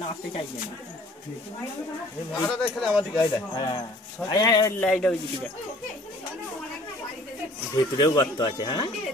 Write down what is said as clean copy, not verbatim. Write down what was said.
আসতে চাইছে না। হ্যাঁ, লাইটটা ওইদিকে যা। ভেতরেও গর্ত আছে। হ্যাঁ।